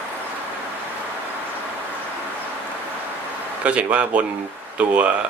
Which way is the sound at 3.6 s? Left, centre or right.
Right.